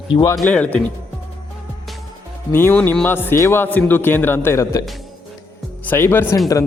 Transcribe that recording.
ಇವಾಗಲೇ ಹೇಳ್ತೀನಿ, ನೀವು ನಿಮ್ಮ ಸೇವಾ ಸಿಂಧು ಕೇಂದ್ರ ಅಂತ ಇರುತ್ತೆ, ಸೈಬರ್ ಸೆಂಟರ್.